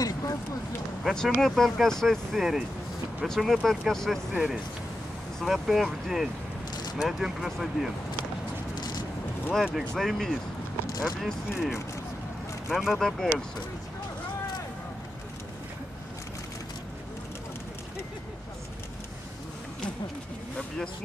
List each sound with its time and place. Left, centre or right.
0.0 s a sound: left
1.0 s speech: centre
4.3 s speech: centre
8.7 s vehicle: left
9.5 s speech: centre